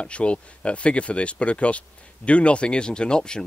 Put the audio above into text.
Actual figure for this, but of course, do nothing isn't an option.